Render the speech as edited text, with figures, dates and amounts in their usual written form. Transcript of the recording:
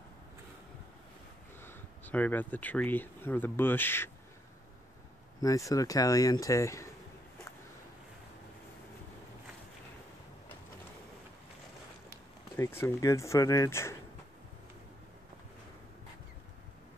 Sorry about the tree or the bush. Nice little caliente. Take some good footage.